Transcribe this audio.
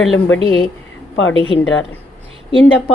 பாடுகின்றார். இந்த.